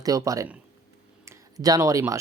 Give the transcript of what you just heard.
পারেন। জানুয়ারি মাস।